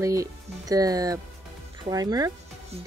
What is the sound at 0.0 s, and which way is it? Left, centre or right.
Speech, centre.